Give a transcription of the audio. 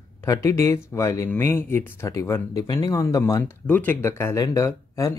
30 days, while in May it's 31. Depending on the month, do check the calendar and